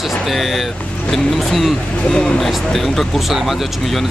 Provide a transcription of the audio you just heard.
Tenemos un recurso de más de 8 millones.